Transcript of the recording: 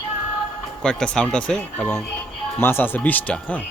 কয়েকটা সাউন্ড আছে এবং মাছ আছে 20টা। হ্যাঁ।